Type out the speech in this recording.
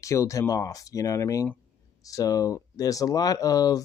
killed him off. You know what I mean? So there's a lot of